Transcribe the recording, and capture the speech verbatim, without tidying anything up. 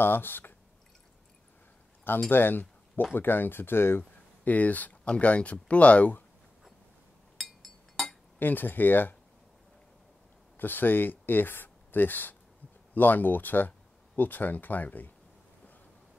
Flask, and then what we're going to do is I'm going to blow into here to see if this lime water will turn cloudy.